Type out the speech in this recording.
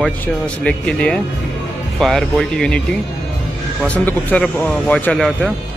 Watch select केली आहे, Fire Bolt unity. पासून तर खूप साऱ्या वॉच आल्या होत्या.